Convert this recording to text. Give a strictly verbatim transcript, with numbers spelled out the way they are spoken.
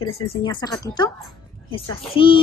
Que les enseñé hace ratito. Es así.